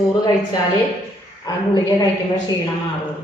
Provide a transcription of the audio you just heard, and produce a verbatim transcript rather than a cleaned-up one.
ചോറ് കഴിച്ചാൽ ആ ഗുളിക കഴിക്കുമ്പോൾ ക്ഷീണം മാറും.